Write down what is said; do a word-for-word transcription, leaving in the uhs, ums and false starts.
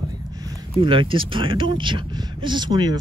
You like this pile, don't you? Is this one of your